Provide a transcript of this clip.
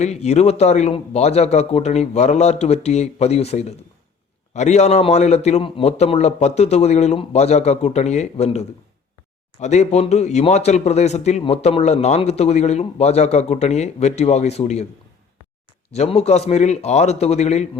26இலும் பாஜக கூட்டணி வரலாற்று வெற்றியை பதிவு செய்தது. ஹரியானா மாநிலத்திலும் மொத்தமுள்ள 10 தொகுதிகளிலும் பாஜக கூட்டணியே வென்றது. அதேபோன்று இமாச்சல் பிரதேசத்தில் மொத்தமுள்ள 4 தொகுதிகளிலும் பாஜக கூட்டணியே வெற்றி வாகை சூடியது. ஜம்மு காஷ்மீரில் 6 தொகுதிகளில்